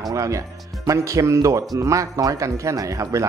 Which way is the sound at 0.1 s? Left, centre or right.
Right.